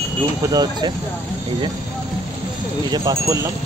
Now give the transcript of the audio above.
Room খোঁজা হচ্ছে, এই যে পাস করলাম।